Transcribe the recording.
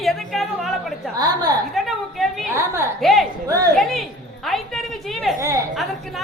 எதுக்காக வாழ படைச்சான்? ஆமா. இதென்ன உன் கேள்வி? ஆமா. டேய், ஓ. எலி ஐந்தறிவு ஜீவன். ஏ. அதற்கு.